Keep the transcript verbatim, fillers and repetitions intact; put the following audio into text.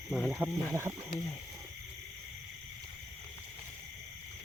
มาแล้วครับมาแล้วครับ นี่ไง